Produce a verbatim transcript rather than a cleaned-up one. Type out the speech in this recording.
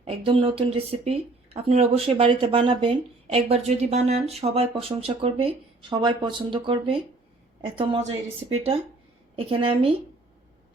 একদম নতুন রেসিপি, আপনারা অবশ্যই বাড়িতে বানাবেন। একবার যদি বানান সবাই প্রশংসা করবে, সবাই পছন্দ করবে, এত মজা এই রেসিপিটা। এখানে আমি